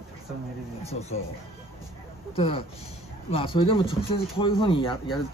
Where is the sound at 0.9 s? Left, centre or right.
Centre.